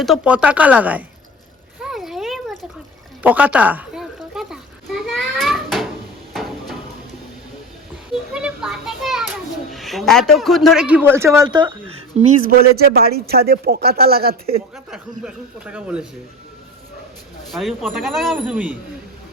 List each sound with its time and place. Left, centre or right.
0.0 s a man's voice: centre
1.8 s a sound: centre
8.3 s children playing: centre
9.7 s a man's voice: centre; by 14.3 s right
14.8 s a man's voice: centre
17.5 s a man's voice: centre